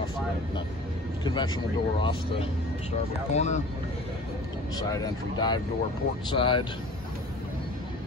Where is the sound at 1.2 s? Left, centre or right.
Centre.